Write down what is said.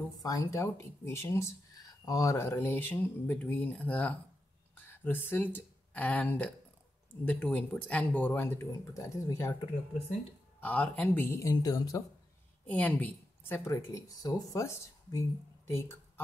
To find out equations or a relation between the result and the two inputs, and borrow and the two inputs. That is, we have to represent R and B in terms of A and B separately. So first we take